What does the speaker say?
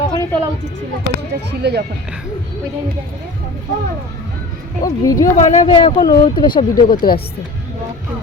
তখনই তোলা উচিত ছিল, কলসিটা ছিল যখন। ও ভিডিও বানাবে এখন, ও তো সব ভিডিও করতে ব্যস্ত।